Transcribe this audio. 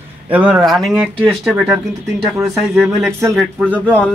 এবং রানিং একটি স্টেপ, এটার কিন্তু তিনটা করে size M L XL, rate পড়ে যাবে।